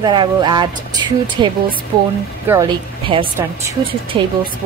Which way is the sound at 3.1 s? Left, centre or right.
Centre.